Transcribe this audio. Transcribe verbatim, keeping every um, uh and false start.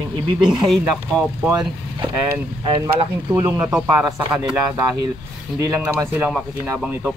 Ibibigay na coupon and, and malaking tulong na to para sa kanila dahil hindi lang naman silang makikinabang nito.